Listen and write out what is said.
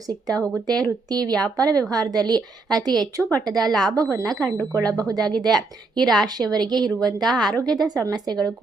ಸಿಗ್ತಾ ಹೋಗುತ್ತೆ. ವೃತ್ತಿ ವ್ಯಾಪಾರ ವ್ಯವಹಾರದಲ್ಲಿ ಅತಿ ಹೆಚ್ಚು ಮಟ್ಟದ ಲಾಭವನ್ನು ಕಂಡುಕೊಳ್ಳಬಹುದಾಗಿದೆ. ಈ ರಾಶಿಯವರಿಗೆ ಇರುವಂತಹ ಆರೋಗ್ಯದ ಸಮಸ್ಯೆಗಳು.